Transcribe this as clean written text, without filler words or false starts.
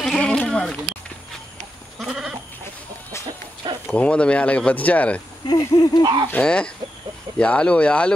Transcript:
කොහොමද මෙයාලගේ ප්‍රතිචාර? ඈ යාළුවෝ.